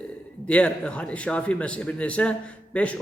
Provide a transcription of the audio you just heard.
Diğer hani Şafii mezhebinde ise 5.